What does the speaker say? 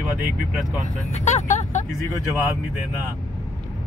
बाद एक भी प्रेस कॉन्फ्रेंस नहीं करनी, किसी को जवाब नहीं देना।